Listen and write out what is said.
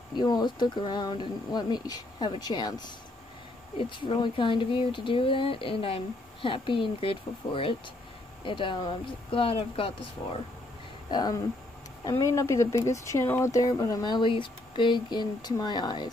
You all stuck around and let me have a chance. It's really kind of you to do that, and I'm happy and grateful for it. And I'm glad I've got this far. I may not be the biggest channel out there, but I'm at least big into my eyes.